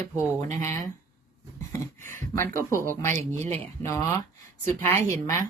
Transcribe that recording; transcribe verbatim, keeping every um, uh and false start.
โผล่นะคะ มันก็โผล่ออกมาอย่างนี้แหละเนาะสุดท้ายเห็นไหม